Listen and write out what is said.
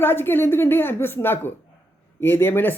రాజకీయాలు ఎందుకండి అనిపిస్తుంది నాకు. ఏదేమైనా.